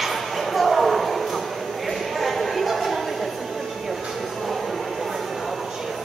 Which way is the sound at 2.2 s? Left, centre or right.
Centre.